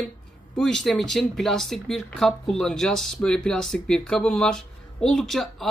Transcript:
Bu işlem için plastik bir kap kullanacağız. Böyle plastik bir kabım var. Oldukça